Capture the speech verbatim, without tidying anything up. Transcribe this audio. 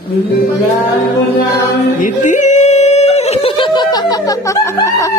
Hindi.